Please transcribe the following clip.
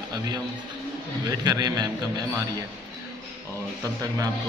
अभी हम वेट कर रहे हैं मैम का, मैम आ रही है और तब तक मैं आपको।